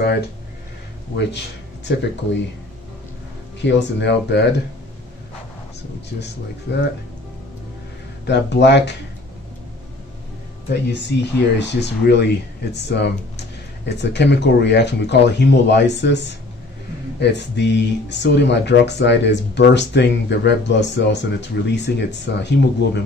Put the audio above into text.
Which typically kills the nail bed. So just like that. That black that you see here is just really, it's a chemical reaction. We call it hemolysis. It's the sodium hydroxide is bursting the red blood cells and it's releasing its hemoglobin.